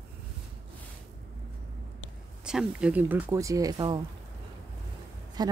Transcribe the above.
참 여기 물꽂이에서.